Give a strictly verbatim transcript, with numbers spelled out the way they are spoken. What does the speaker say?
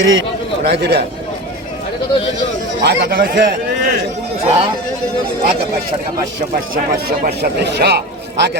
ওটাই দুটা। আর কত হয়েছে? হ্যাঁ, আগে পাঁচশো টাকা, পাঁচশো, পাঁচশো, পাঁচশো, পাঁচশো, দেড়শো আগে।